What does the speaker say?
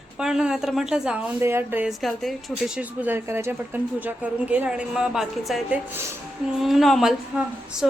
पण नंतर म्हटलं जाऊन दे यार, ड्रेस घालते, छोटीशीच पूजा करायची, पटकन पूजा करून घेईल आणि मग बाकीचं आहे ते नॉर्मल. हां, सो.